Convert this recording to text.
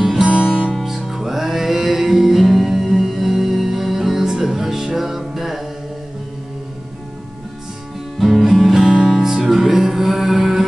It's quiet as the hush of night. It's a river.